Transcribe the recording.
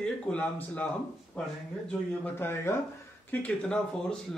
ये Coulomb's law हम पढ़ेंगे जो ये बताएगा कि कितना फोर्स।